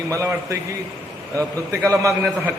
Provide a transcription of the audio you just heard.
मला वाटतंय की प्रत्येकाला मागण्याचा हक्क.